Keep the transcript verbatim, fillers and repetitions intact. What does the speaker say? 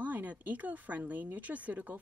Line of eco-friendly nutraceutical.